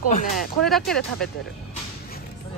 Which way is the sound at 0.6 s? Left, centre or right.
Centre.